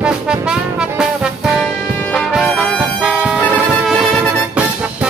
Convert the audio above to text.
(no speech)